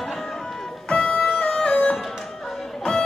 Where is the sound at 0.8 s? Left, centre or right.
Left.